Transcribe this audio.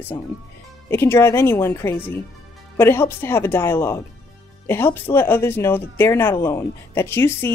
Zone. It can drive anyone crazy, but it helps to have a dialogue. It helps to let others know that they're not alone, that you see